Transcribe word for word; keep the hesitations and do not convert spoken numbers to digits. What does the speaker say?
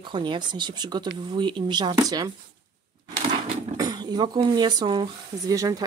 Konie, w sensie przygotowywuję im żarcie. I wokół mnie są zwierzęta.